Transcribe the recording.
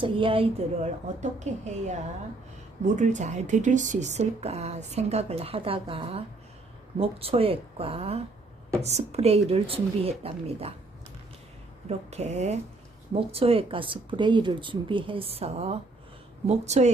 이 아이들을 어떻게 해야 물을 잘 들일 수 있을까 생각을 하다가 목초액과 스프레이를 준비했답니다. 이렇게 목초액과 스프레이를 준비해서 목초액.